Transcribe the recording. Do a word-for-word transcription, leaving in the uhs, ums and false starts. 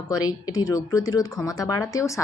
করে। এটি রোগ প্রতিরোধ ক্ষমতা বাড়াতেও।